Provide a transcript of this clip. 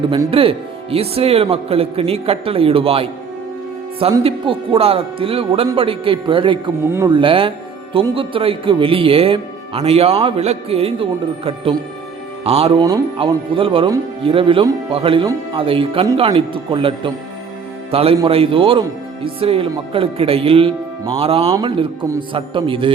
என்று இஸ்ரேல் மக்களுக்கு நீ கட்டளையிடுவாய். சந்திப்பு கூடாரத்தில் உடன்படிக்கை பேழைக்கு முன்னுள்ள தொங்கு திரைக்கு வெளியே அணையா விளக்கு எரிந்து கொண்டிருக்கட்டும். ஆரோனும் அவன் புதல்வரும் இரவிலும் பகலிலும் அதை கண்காணித்துக் கொள்ளட்டும். தலைமுறை தோறும் இஸ்ரேல் மக்களுக்கிடையில் மாறாமல் நிற்கும் சட்டம் இது.